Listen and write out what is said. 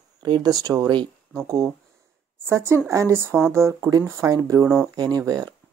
Read the story. നോക്കൂ. Sachin and his father couldn't find Bruno anywhere.